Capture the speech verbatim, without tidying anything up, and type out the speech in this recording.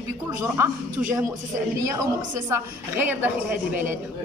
بكل جرأة تجاه مؤسسة أمنية أو مؤسسة غير داخل هذا البلد.